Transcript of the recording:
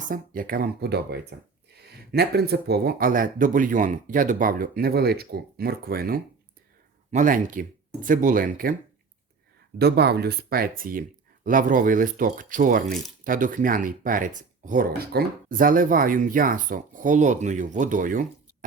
Яке вам подобається. Не принципово, але до бульйону я добавлю невеличку морквину, маленькі цибулинки, добавлю спеції лавровий листок чорний та духмяний перець горошком. Заливаю м'ясо холодною водою.